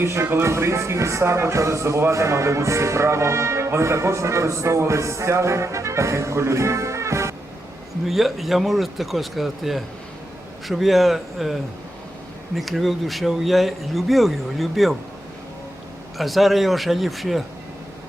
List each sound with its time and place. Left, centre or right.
0.0 s speech: right
8.0 s speech: centre
12.5 s speech: centre
16.1 s speech: centre